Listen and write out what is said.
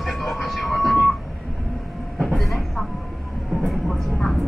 瀬戸大橋を渡り。 The next stop is Kojima.